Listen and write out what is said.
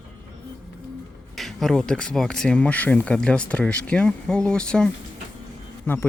Ротекс в акції машинка для стрижки волосся.